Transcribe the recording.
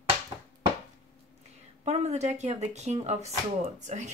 Bottom of the deck, you have the King of Swords.